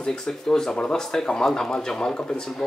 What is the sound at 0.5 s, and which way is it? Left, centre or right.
Speech, centre.